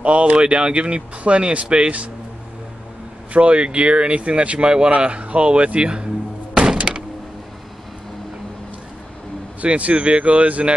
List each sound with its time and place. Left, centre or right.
0.0 s speech: right
3.3 s speech: right
6.9 s door: right
9.6 s speech: right